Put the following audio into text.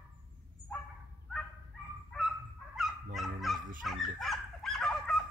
Maymunumuz düşen.